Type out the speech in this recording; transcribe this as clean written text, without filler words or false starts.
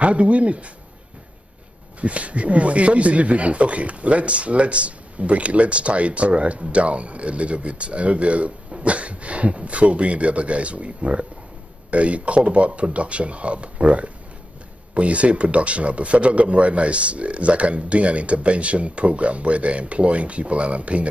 How do we meet? It's unbelievable. Okay, let's break it. Let's tie it down a little bit. I know before bringing the other guys, you called about production hub. Right. When you say production hub, the federal government right now is like doing an intervention program where they're employing people and paying them.